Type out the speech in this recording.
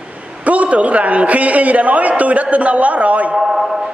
Cứ tưởng rằng khi y đã nói tôi đã tin Allah rồi.